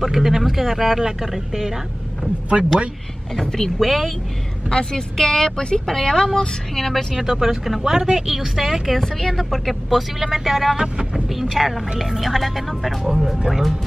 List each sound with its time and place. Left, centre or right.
0.0 s a woman's voice: centre
3.3 s a woman's voice: centre
3.8 s speech: centre
4.6 s a woman's voice: centre
7.2 s a woman's voice: centre
9.0 s speech: centre
10.8 s a woman's voice: centre
11.4 s speech: centre